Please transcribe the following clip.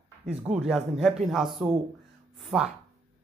It's good. He has been helping her so far.